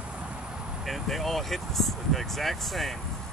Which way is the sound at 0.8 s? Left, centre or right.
Centre.